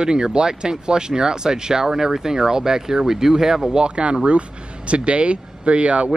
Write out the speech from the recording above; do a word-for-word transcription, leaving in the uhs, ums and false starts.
Including your black tank flush and your outside shower and everything are all back here. We do have a walk-on roof today. The uh,